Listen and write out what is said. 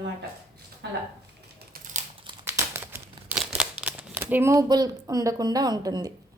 అనమాట. అలా రిమూవబుల్ ఉండకుండా ఉంటుంది.